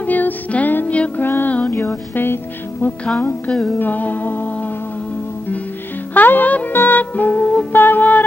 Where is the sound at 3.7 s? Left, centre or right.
Left.